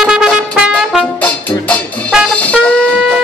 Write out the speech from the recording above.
Good.